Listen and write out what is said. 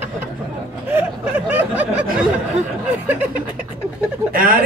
And I